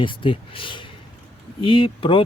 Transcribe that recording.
І про.